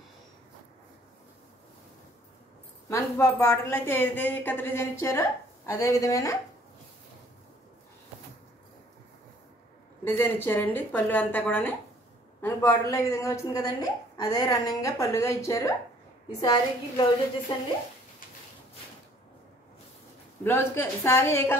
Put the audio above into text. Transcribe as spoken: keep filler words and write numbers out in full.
మనకు బార్డర్లో అయితే ఏదైతే ఇక్కత్ డిజైన్ ఇచ్చారో అదే విధమైన డిజైన్ ఇచ్చారండి. పళ్ళు అంతా కూడా మనకు బార్డర్లో ఈ విధంగా వచ్చింది కదండి, అదే రన్నింగ్గా పళ్ళుగా ఇచ్చారు. ఈ శారీకి బ్లౌజ్ వచ్చేసండి. బ్లౌజ్ శారీ ఏ కలర్